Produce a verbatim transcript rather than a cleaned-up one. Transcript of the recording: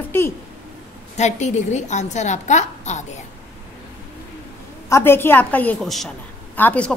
Fifty thirty degree answer आपका आ गया। अब देखिए आपका ये क्वेश्चन है, आप इसको।